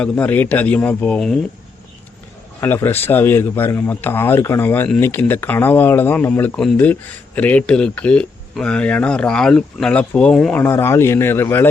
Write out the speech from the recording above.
தான் ரேட்டு அதிகமாக போகும். நல்லா ஃப்ரெஷ்ஷாகவே இருக்குது பாருங்கள். மொத்தம் 6 கனவா. இன்றைக்கி இந்த கனவாவில் தான் நம்மளுக்கு வந்து ரேட்டு இருக்குது. ஏன்னா இறால் நல்லா போகும். ஆனால் இறால் என்ன விலை.